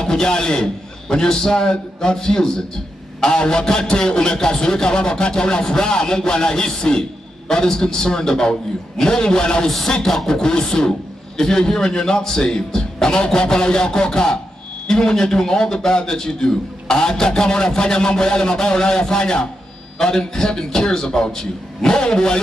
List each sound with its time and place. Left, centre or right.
0.0 s a man's voice: centre
9.7 s a man's voice: centre
10.2 s a man's voice: centre